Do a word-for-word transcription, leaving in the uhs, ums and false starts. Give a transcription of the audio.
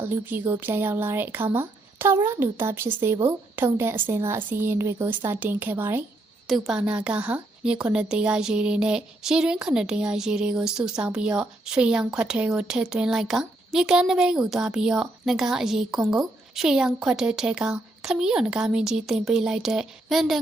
လူပြည်ကိုပြန်ရောက်လာတဲ့အခါမှာထာဝရလူသားဖြစ်စေဖို့ထုံတမ်းအစဉ်လာအစီရင်တွေကိုစတင်ခဲ့ပါတယ်။သူပါနာကဟာမြစ်ခုနှစ်တေကရေတွေနဲ့ရေတွင်းခုနှစ်တေကရေတွေကိုစုဆောင်းပြီးတော့ရွှေရောင်ခွက်ထဲကိုထည့်သွင်းလိုက်ကမြစ်ကမ်းနဘေးကိုသွားပြီးတော့နဂါးအရေခွံကိုရွှေရောင်ခွက်ထဲထည့်ကာခမည်းတော်နဂါးမင်းကြီးတင်ပေးလိုက်တဲ့မန္တန်။